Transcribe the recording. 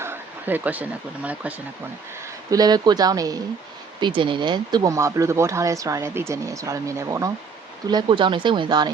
လဲ question နဲ့ကိုဒီမှာလဲ question နဲ့ကိုနဲ့သူလည်းပဲကိုเจ้าနေသိကျင်နေတယ်သူ့ပေါ်မှာဘယ်လိုသဘောထားလဲဆိုတာလည်းသိကျင်နေတယ်ဆိုတာလည်းမြင်တယ်ပေါ့နော်သူလည်းကိုเจ้าနေစိတ်ဝင်စားနေ။